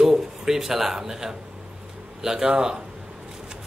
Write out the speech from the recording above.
รูปครีบฉลามนะครับ แล้วก็